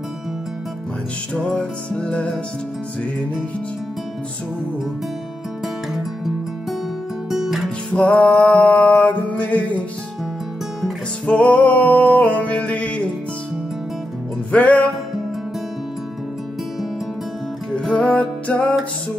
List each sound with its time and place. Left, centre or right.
1.3 s music: centre
7.2 s music: centre
7.9 s music: centre
11.2 s music: centre
14.5 s music: centre
17.7 s music: centre